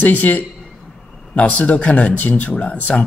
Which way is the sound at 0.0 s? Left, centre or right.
Left.